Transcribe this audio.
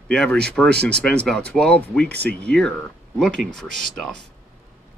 The average person spends about 12 weeks a year looking for stuff.